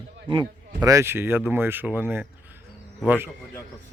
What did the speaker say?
Ну, речі, я думаю, що вони Велика подяка.